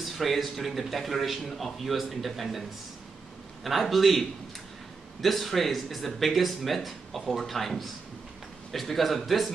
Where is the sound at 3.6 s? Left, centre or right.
Centre.